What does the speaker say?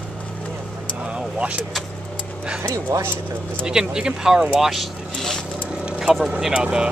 I'll wash it. How do you wash it though? You can power wash if you cover, you know, the.